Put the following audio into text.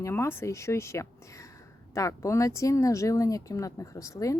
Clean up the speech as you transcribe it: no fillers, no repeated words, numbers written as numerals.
Маси і що іще? Так, повноцінне живлення кімнатних рослин.